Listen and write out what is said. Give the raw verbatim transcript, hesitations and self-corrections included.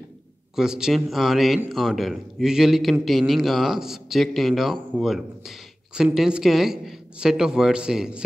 Question or an order, usually containing a subject and a verb. Sentence क्या है? Set of words है।